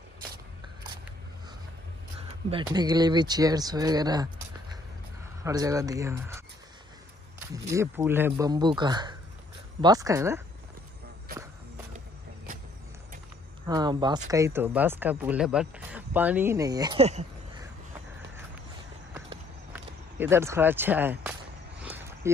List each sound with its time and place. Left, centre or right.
2.5 s speech: centre
5.4 s speech: centre
13.7 s speech: centre
19.1 s horse: centre
21.8 s a sound: centre